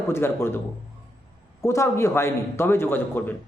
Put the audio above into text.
প্রতিকার করে দেবো। কোথাও গিয়ে হয়নি তবে যোগাযোগ করবেন।